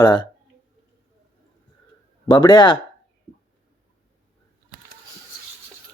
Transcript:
बाबड्या.